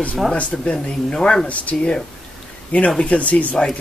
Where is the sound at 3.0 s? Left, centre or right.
Left.